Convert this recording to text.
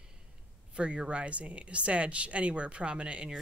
For your rising Sag, anywhere prominent in your